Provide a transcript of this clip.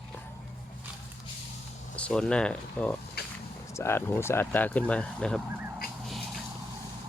โซนหน้าก็ สะอาดหูสะอาดตาขึ้นมานะครับ